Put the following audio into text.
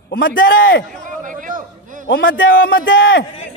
ओ मत दे रे, ओ मत दे, ओ मत दे।